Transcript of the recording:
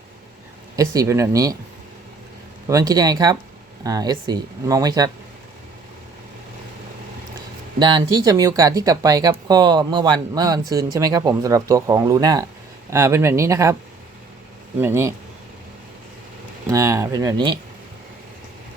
S4 เป็นแบบนี้ เพื่อนคิดยังไงครับS4 มองไม่ชัด ด่านที่จะมีโอกาสที่กลับไปครับก็เมื่อวันซืนใช่ไหมครับผมสำหรับตัวของลูน่าเป็นแบบนี้นะครับ แบบนี้ เป็นแบบนี้